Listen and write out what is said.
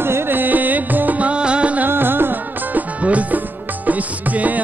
रे गुमाना, बुर्ज इश्क।